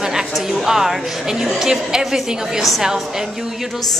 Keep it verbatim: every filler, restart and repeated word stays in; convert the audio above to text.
An actor you are, and you give everything of yourself, and you you just.